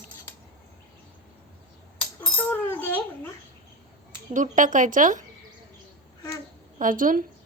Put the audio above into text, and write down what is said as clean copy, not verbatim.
दूध दे मला. दूध टाकायचं? हा. अजून?